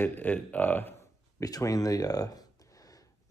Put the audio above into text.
Between the